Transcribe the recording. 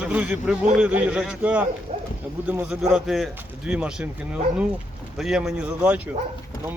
Друзі, прибули до їжачка. Будемо забирати дві машинки, не одну. Дає мені задачу.